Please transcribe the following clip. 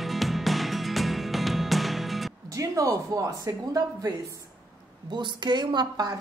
De novo, ó, segunda vez. Busquei uma parte.